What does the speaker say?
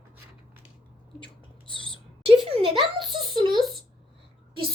Çok mutsuzum. Şefim, neden mutsuzsunuz? Bir